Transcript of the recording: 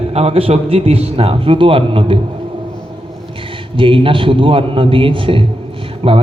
আমাকে সবজি দিস না, শুধু অন্ন দে। যেই না শুধু অন্ন দিয়েছে, বাবা।